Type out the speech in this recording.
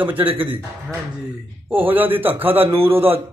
چڑکدی۔ ہاں جی۔ اوہ ہو جاندی دھکھا دا نور اوہدا۔